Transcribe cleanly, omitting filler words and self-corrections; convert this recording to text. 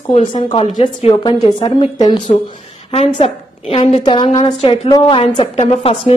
Schools and colleges reopen చేశారు, మీకు తెలుసు. అండ్ తెలంగాణ స్టేట్లో and September 1.